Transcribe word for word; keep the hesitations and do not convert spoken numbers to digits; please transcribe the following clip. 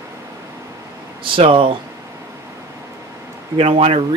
So you're gonna wanna